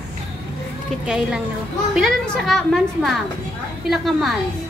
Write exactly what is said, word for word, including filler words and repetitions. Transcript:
Cute kay lang no. Pila na ni siya ka months, ma'am? Pila ka months?